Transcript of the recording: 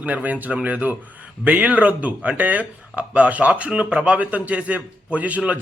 నిర్వహించడం లేదు? బెయిల్ రద్దు అంటే సాక్షులను ప్రభావితం చేసే పొజిషన్లో.